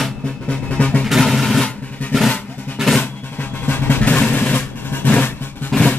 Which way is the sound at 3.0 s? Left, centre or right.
Left.